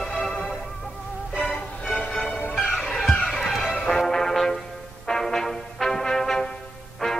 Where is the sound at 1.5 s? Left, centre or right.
Left.